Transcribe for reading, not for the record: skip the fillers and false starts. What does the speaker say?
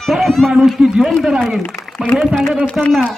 तरच माणुसकी जिवंत राहील. मग हे सांगत असताना.